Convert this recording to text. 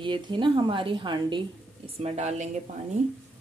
ये थी ना हमारी हांडी, इसमें डाल लेंगे पानी।